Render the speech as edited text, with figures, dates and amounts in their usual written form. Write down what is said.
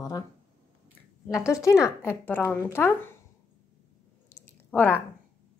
La tortina è pronta. Ora